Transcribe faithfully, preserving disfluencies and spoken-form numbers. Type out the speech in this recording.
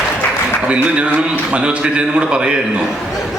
അപ്പൊ ഇന്ന് ഞാനും മനോജ് കെ ജയനും കൂടെ പറയായിരുന്നു.